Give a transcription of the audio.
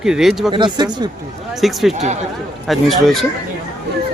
কি রেঞ্জ বা? এটা 650। 650 আর জিনিস রয়েছে।